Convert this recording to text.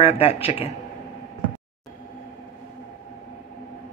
Grab that chicken.